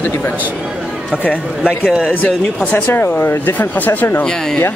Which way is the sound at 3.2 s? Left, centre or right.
Left.